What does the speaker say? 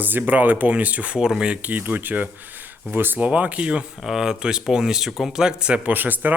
Зібрали повністю форми, які йдуть в Словакію. Тобто повністю комплект. Це по шестирамочному.